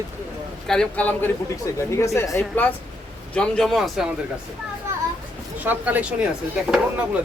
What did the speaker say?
Kalamkari boutiques এগুলো, ঠিক আছে? এই প্লাস জমজমও আছে আমাদের কাছে, সব কালেকশনই আছে। দেখেন ওড়নাগুলো।